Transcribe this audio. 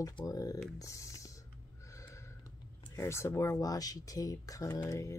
Ones. Here's some more washi tape kind.